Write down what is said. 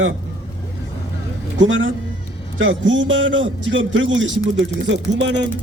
9만원? 자, 9만원 지금 들고 계신 분들 중에서 9만원.